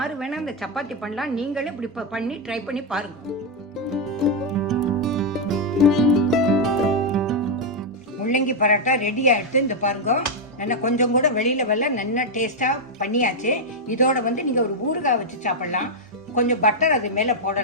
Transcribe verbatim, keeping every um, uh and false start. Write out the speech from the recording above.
யார் வேணால் இந்த சப்பாத்தி பண்ணலாம். நீங்களும் இப்படி பண்ணி ட்ரை பண்ணி பாருங்க. முள்ளங்கி பரோட்டா ரெடி ஆகிடுத்து. இந்த பாருங்க, நல்லா கொஞ்சம் கூட வெளியில் வரல, நல்லா டேஸ்ட்டாக பண்ணியாச்சு. இதோட வந்து நீங்கள் ஒரு ஊறுகாய் வச்சு சாப்பிட்லாம். கொஞ்சம் பட்டர் அது மேலே போடலாம்.